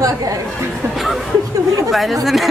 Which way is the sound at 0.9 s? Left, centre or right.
Centre.